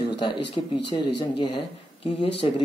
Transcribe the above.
होता है। इसके पीछे रीजन ये है कि ये।